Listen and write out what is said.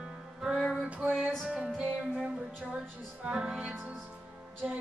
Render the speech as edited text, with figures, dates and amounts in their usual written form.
Prayer request, continue member church's finances. J.